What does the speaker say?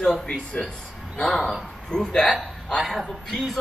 Surfaces. Now, to prove that, I have a piece